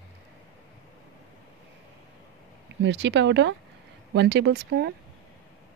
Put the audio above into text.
Mirchi powder 1 tablespoon.